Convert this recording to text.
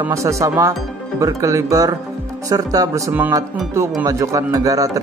Masa sama berkaliber serta bersemangat untuk memajukan negara.